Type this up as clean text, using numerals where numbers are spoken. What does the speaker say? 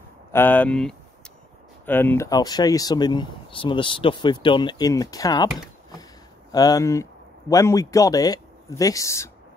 And I'll show you some of the stuff we've done in the cab. When we got it, this